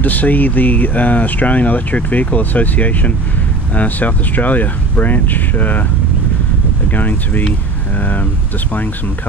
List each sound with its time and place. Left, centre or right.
0.0 s speech: left
6.9 s speech: left